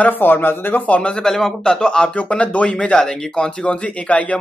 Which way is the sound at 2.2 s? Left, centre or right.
Left.